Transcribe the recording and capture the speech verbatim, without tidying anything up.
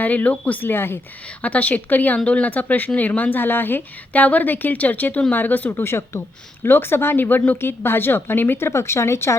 लोक कुसले आहेत. आता शेतकरी आंदोलनाचा प्रश्न निर्माण झाला आहे. त्यावर देखील चर्चेतून मार्ग सुटू शकतो. लोकसभा निवडणुकीत भाजप आणि मित्रपक्षाने चार.